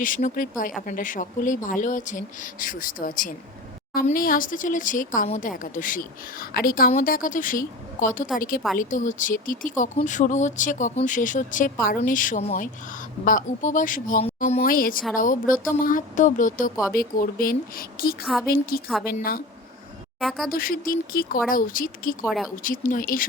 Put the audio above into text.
কৃষ্ণ কৃপায় আপনারা সকলেই ভালো আছেন, সুস্থ আছেন। সামনেই আসতে চলেছে কামদা একাদশী। আর এই কামদা একাদশী কত তারিখে পালিত হচ্ছে, তিথি কখন শুরু হচ্ছে, কখন শেষ হচ্ছে, পালনের সময় বা উপবাস ভঙ্গময়, এছাড়াও ব্রত মাহাত্ম্য, ব্রত কবে করবেন, কি খাবেন কি খাবেন না, একাদশীর দিন কি করা উচিত কি করা উচিত নয়, এই।